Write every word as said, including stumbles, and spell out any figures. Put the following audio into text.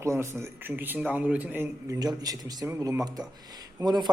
Kullanırsınız. Çünkü içinde Android'in en güncel işletim sistemi bulunmakta. Umarım.